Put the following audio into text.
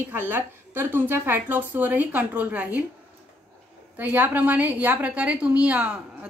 खाल्लात तर तुमच्या fat लॉसवरही control राहील. तर या प्रकारे तुम्ही.